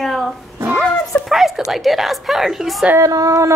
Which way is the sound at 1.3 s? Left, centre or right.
Centre.